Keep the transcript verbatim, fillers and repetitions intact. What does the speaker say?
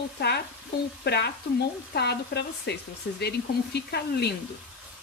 Voltar com o prato montado para vocês, para vocês verem como fica lindo.